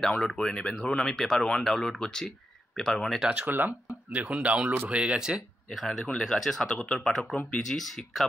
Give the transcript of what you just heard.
Download করে নেবেন। ধরুন আমি পেপার 1 ডাউনলোড করছি, পেপার 1-এ টাচ করলাম, দেখুন ডাউনলোড হয়ে গেছে। এখানে দেখুন লেখা আছে স্নাতকোত্তর পাঠ্যক্রম পিজি শিক্ষা।